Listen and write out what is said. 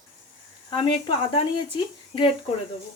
আমি একটু আদা নিয়েছি, গ্রেট করে দেবো।